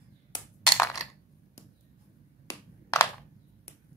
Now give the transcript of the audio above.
(no speech)